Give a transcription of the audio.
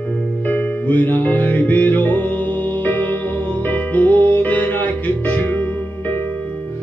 When I bit off more than I could chew.